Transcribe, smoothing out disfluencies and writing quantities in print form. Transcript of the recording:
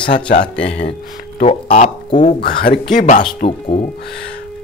चाहते हैं तो आपको घर के वास्तु को।